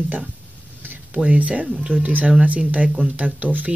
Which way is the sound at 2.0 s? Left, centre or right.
Right.